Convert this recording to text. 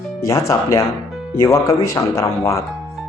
ह्याच आपल्या युवा कवी शांताराम वाघ.